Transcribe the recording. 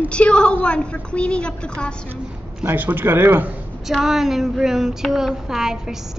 201 for cleaning up the classroom. Nice. What you got, Ava? John in room 205 for